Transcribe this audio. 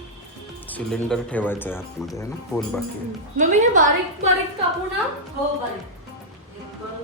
Cylinder ठेवायचं आहे आतमध्ये, आहे ना? होल बाकी आहे. मम्मी, हे बारीक बारीक कापू ना? हो, बारीक.